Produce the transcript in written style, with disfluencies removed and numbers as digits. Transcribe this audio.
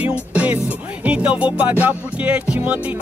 Um preço, então vou pagar porque te mantém.